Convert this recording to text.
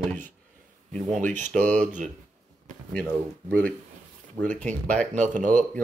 One of these studs that, you know, really, really can't back nothing up. You